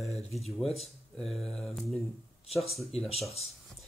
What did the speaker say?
الفيديوهات من شخص إلى شخص.